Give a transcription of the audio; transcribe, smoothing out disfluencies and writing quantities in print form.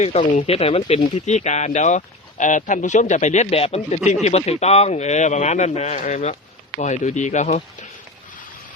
ต้องเฮ็ดให้มันเป็นพิธีการเดี๋ยว ท่านผู้ชมจะไปเลียนแบบมันเป็นสิ่งที่บ่ถูกต้องเออประมาณนั้นนะเออเนาะก็ให้ดูดีแล้วฮะ